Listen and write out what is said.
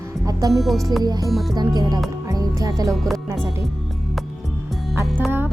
आता मी पोहोचलेली आहे मतदान केंद्रावर आणि इथे आता लवकर येण्यासाठी आता.